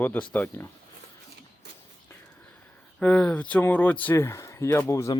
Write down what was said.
Достатньо. В цьому році я був за.